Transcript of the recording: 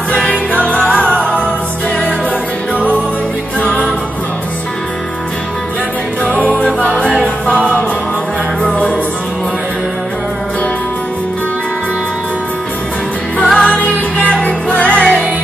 Think I lost it. Let me know if you come across it. Let me know if I let it fall on a back road somewhere. Money never plays.